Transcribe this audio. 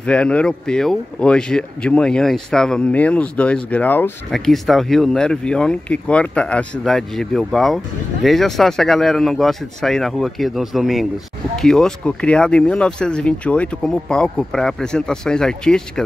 Inverno europeu, hoje de manhã estava menos 2 graus. Aqui está o rio Nervión, que corta a cidade de Bilbao. Veja só se a galera não gosta de sair na rua aqui nos domingos. O quiosco, criado em 1928 como palco para apresentações artísticas.